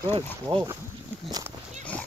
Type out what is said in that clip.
Good boy.